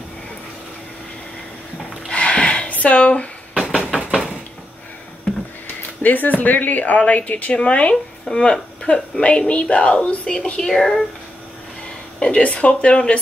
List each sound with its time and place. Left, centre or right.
2.0 s a sound: left
2.7 s speech: left
3.9 s a sound: centre
5.8 s speech: left
6.8 s speech: left
10.7 s speech: centre
12.2 s speech: left